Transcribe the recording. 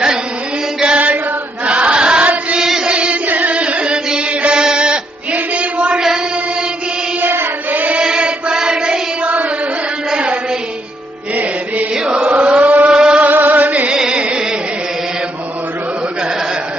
தங்களும் நாற்றிசை சென்றிட இடி முழங்கிய வேற்படை ஒன்றரை எரியோனே முருக.